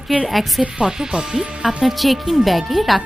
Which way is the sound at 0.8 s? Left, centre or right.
Right.